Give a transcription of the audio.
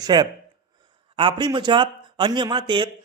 છે. આપણી મજા અન્ય માટે.